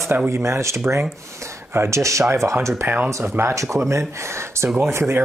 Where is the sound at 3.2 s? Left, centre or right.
Right.